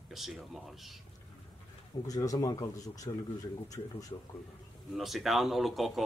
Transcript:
Jos siihen on mahdollisuus. Onko siinä samankaltaisuuksia nykyisen KuPSin edusjoukkueen kanssa? No sitä on ollut koko